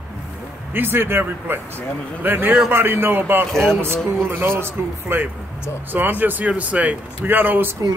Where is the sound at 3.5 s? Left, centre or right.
Centre.